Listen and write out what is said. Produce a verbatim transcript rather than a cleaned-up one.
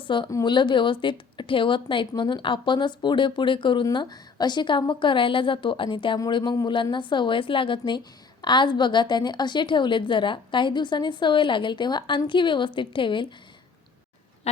मुलं व्यवस्थित ठेवत नाहीत म्हणून आपणच पुढे पुढे करून ना अशी कामं करायला जातो आणि त्यामुळे मग मुलांना सवयच लागत नाही. आज बघा त्याने असे ठेवलेत, जरा काही दिवसांनी सवय लागेल तेव्हा आणखी व्यवस्थित ठेवेल.